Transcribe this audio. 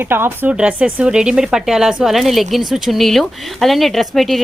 Tops, dresses, readymade పట్యాలాసు, అలానే leggings, చున్నీలు, అలానే dress material.